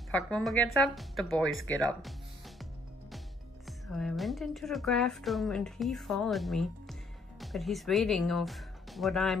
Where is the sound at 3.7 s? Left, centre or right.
Centre.